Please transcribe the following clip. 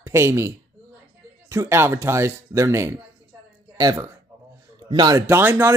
pay me to advertise their name. Ever. Not a dime, not